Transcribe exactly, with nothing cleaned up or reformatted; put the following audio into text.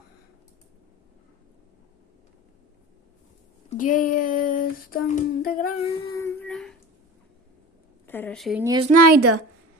Gdzie jest tam ta gra? Teraz jej nie znajdę.